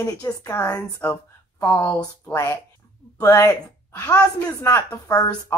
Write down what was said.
And it just kinds of falls flat. But Hozman's not the first